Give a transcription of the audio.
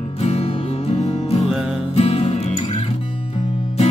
Ku ulangi.